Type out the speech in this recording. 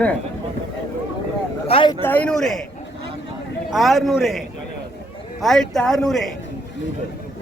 1500, 600, 1600.